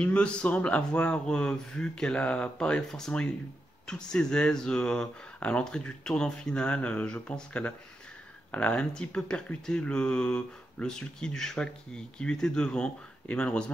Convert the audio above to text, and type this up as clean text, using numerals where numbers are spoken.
Il me semble avoir vu qu'elle a pas forcément eu toutes ses aises à l'entrée du tournant final. Je pense qu'elle a un petit peu percuté le sulky du cheval qui lui était devant et malheureusement.